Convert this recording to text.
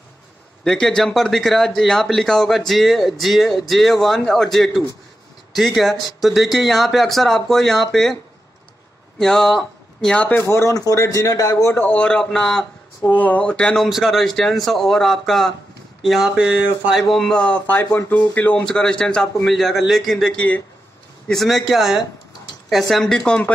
देखिए जंपर दिख रहा है, यहाँ पे लिखा होगा J1 और J2, ठीक है। तो देखिए यहाँ पे अक्सर आपको यहाँ पे 4148 जीनर डायोड और अपना वो 10 ओम्स का रेजिस्टेंस और आपका यहाँ पे 5 ohm 5.2 kilo ohms का रेजिस्टेंस आपको मिल जाएगा। लेकिन देखिए इसमें क्या है, SMD company.